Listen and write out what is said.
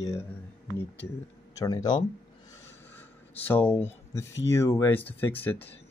Need to turn it on. So the few ways to fix it.